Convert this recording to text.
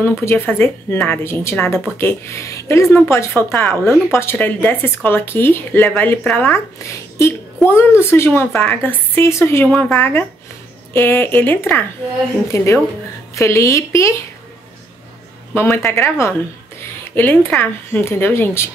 Eu não podia fazer nada, gente, nada, porque eles não podem faltar aula. Eu não posso tirar ele dessa escola aqui, levar ele pra lá. E quando surgir uma vaga, se surgir uma vaga, ele entrar, entendeu? Felipe, mamãe tá gravando. Ele entrar, entendeu, gente?